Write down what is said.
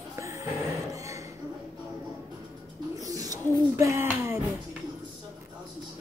So bad.